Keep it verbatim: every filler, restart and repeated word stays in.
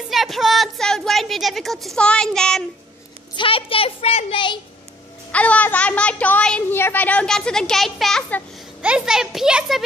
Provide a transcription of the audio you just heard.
There's no plants, so it won't be difficult to find them. Let's hope they're friendly. Otherwise, I might die in here if I don't get to the gate faster. This they appear to be.